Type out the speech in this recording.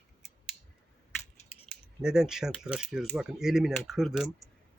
Neden çentıraş diyoruz? Bakın elimle kırdım.